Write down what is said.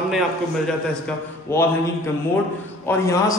सामने आपको मिल जाता है इसका wall hanging commode और यहाँ से।